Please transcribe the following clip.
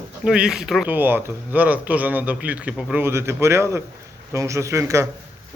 Ну, їх і трохи. Зараз теж треба в клітки поприводити порядок, тому що свинка.